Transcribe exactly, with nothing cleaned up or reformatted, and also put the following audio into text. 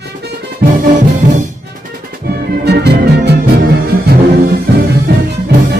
(no speech)